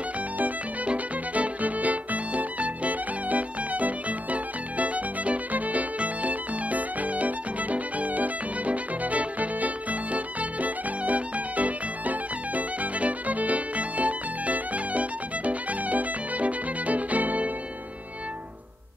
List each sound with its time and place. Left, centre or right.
0.8 s music: right